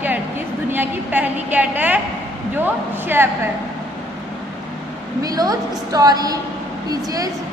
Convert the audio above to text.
Cat, किस दुनिया की पहली कैट है जो शेफ है। Milo's story teaches.